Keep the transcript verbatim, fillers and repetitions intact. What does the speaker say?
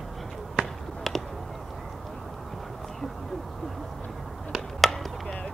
Years ago.